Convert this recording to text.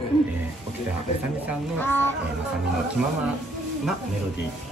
沖田まさみさんのまさみの気ままなメロディー。